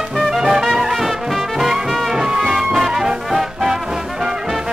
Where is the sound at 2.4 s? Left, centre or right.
Centre.